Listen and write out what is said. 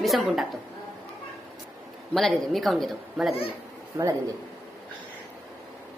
मी संपून टाकतो. मला दे दे, मी खाऊन घेतो. मला दे दे, मला दे दे.